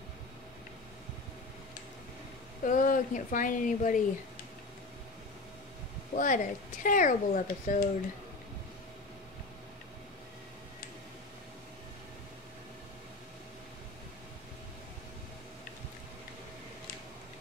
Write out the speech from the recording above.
Oh, I can't find anybody. What a terrible episode.